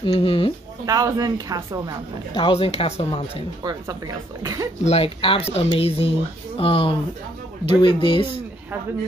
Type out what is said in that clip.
Thousand Castle Mountain. Thousand Castle Mountain. Or something else like Like absolutely amazing. Doing this. Heavenly.